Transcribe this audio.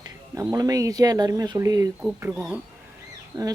நம்மளுமே ஈஸியாக எல்லாருமே சொல்லி கூப்பிட்ருக்கோம்.